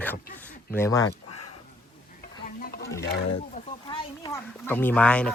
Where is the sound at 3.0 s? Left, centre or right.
Left.